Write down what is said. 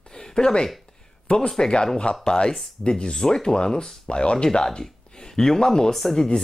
Veja bem, vamos pegar um rapaz de 18 anos, maior de idade, e uma moça de